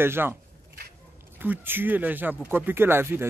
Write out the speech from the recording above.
Les gens, pour tuer les gens, pour compliquer la vie des